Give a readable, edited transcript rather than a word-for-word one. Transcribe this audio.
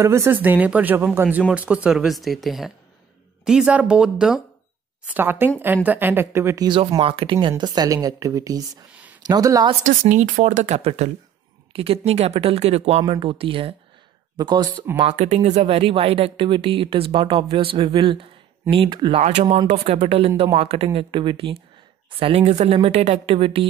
Services देने पर जब हम consumers को service देते हैं। These are both the starting and the end activities of marketing and the selling activities. Now the last is need for the capital, कि कितनी capital की requirement होती है, because marketing is a very wide activity, it is but obvious we will need large amount of capital in the marketing activity. Selling is a limited activity.